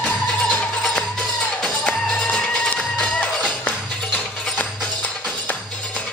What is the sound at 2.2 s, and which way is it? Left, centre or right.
Music, centre.